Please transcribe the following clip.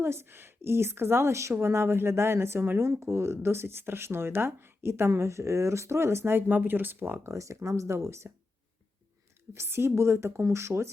І сказала, що вона виглядає на цьому малюнку досить страшною, да? І там розстроїлась, навіть, мабуть, розплакалась, як нам здалося. Всі були в такому шоці.